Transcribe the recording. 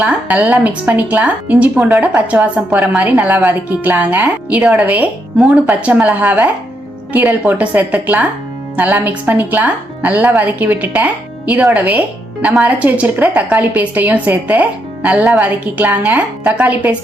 நல்லா மிக்ஸ் பண்ணிக்கலாம். இஞ்சி பூண்டோட பச்சை வாசம் போற மாதிரி நல்லா வதக்கிக்கலாங்க. இதோடவே 3 பச்சை மிளகாவை கீரல் போட்டு சேர்த்துக்கலாம். நல்லா மிக்ஸ் பண்ணிக்கலாம். நல்லா வதக்கி விட்டுட்டேன். இதோடவே நம்ம அரைச்சி வச்சிருக்கிற தக்காளி பேஸ்டையும் சேர்த்து நல்லா வதக்கிக்கலாங்க. தக்காளி பேஸ்ட்.